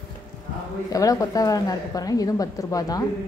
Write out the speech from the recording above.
எவ்வளோ கொத்தவரங்காய் இருக்குது பாருங்கள். இதுவும் 10 ரூபா தான்.